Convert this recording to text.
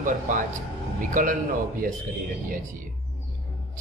Number 5 વિકલનનો અભ્યાસ કરી રહ્યા છીએ.